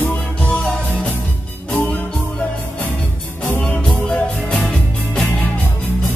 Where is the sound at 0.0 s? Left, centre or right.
Left.